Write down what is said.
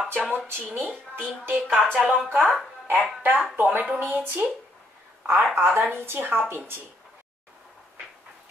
চামচ চিনি, 3টে কাঁচা লঙ্কা, একটা টমেটো নিয়েছি আর আদা নিয়েছি হাফ ইঞ্চি।